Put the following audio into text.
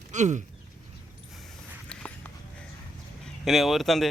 ഇനി ഒരുത്തൻ.